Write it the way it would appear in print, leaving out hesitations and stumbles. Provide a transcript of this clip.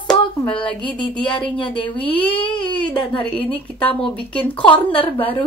So, kembali lagi di Diarinya Dewi. Dan hari ini kita mau bikin corner baru.